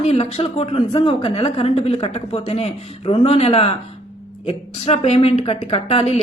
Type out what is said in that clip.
లక్షల కోట్లు నిజంగా ఒక నెల కరెంటు బిల్లు కట్టకపోతేనే రెండో నెల ఎక్స్ట్రా పేమెంట్ కట్టాలి.